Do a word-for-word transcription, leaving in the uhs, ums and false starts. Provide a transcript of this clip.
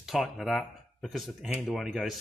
Tighten it up because the handle only goes.